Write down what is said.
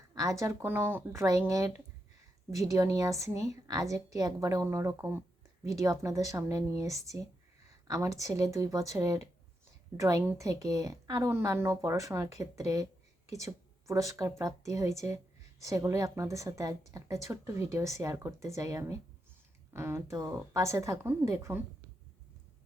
আজ আর কোনো ড্রয়িংয়ের ভিডিও নিয়ে আসিনি, আজ একটি একবারে অন্যরকম ভিডিও আপনাদের সামনে নিয়ে এসেছি। আমার ছেলে 2 বছরের ড্রয়িং থেকে আরও অন্যান্য পড়াশোনার ক্ষেত্রে কিছু পুরস্কার প্রাপ্তি হয়েছে, সেগুলোই আপনাদের সাথে আজ একটা ছোট্ট ভিডিও শেয়ার করতে চাই আমি। তো পাশে থাকুন, দেখুন।